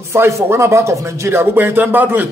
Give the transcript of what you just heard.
54, Wema Bank of Nigeria. Gbogbo ẹ̀yin tẹ́ ń bá dùn.